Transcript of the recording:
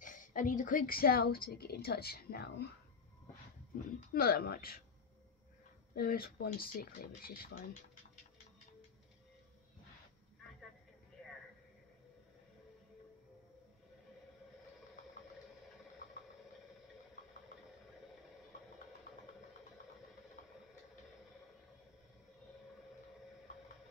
I need a quick sell to get in touch now. Not that much. There is one sick leave, which is fine.